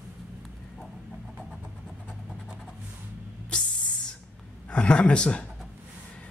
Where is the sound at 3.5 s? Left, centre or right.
Centre.